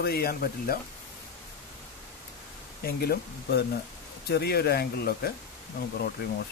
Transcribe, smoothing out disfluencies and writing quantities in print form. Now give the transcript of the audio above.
ചെയ്യാൻ പറ്റില്ല, എങ്കിലും പിന്നെ ചെറിയൊരു ആംഗിളിലൊക്കെ നമുക്ക് റോട്ടറി മോഷൻ.